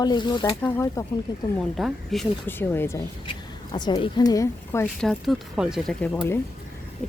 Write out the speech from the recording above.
এগুলো দেখা হয় তখন কিন্তু মনটা ভীষণ খুশি হয়ে যায়। আচ্ছা, এখানে কয়েকটা তুত ফল যেটাকে বলে,